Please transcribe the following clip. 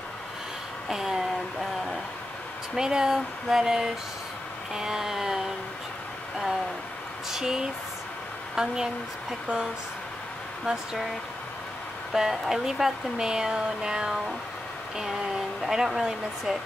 And tomato, lettuce, and cheese, onions, pickles, mustard. But I leave out the mayo now, and I don't really miss it.